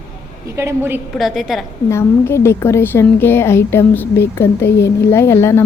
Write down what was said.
ಈ ಕಡೆ ಮೂರು ಇಕ್ಬಿಡು ಅದೇ ಥರ. ನಮಗೆ ಡೆಕೋರೇಷನ್ಗೆ ಐಟಮ್ಸ್ ಬೇಕಂತ ಏನಿಲ್ಲ, ಎಲ್ಲ ನಮ್ಮ.